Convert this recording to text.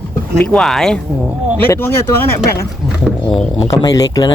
บิ๊กหวาย เล็กตัวเนี้ยตัวนั้นเนี่ยแบ่งกัน โอ้โหมันก็ไม่เล็กแล้วนะ